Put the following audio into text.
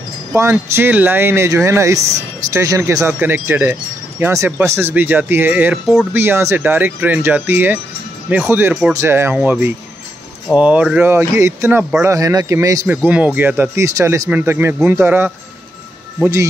5-6 लाइनें जो है ना इस स्टेशन के साथ कनेक्टेड है। यहाँ से बसेस भी जाती है, एयरपोर्ट भी यहाँ से डायरेक्ट ट्रेन जाती है। मैं ख़ुद एयरपोर्ट से आया हूँ अभी, और ये इतना बड़ा है ना कि मैं इसमें गुम हो गया था। 30-40 मिनट तक मैं घूमता रहा। मुझे।